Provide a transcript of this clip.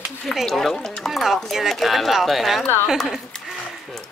Không đúng. Nó lọt vậy là kêu bánh lọt nè. Lọt.